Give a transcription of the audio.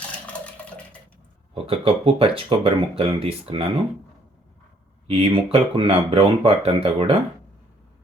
ఒక కప్పు పచ్చి కొబ్బరి ముక్కలను తీసుకున్నాను. ఈ ముక్కలకున్న బ్రౌన్ పార్ట్ అంతా కూడా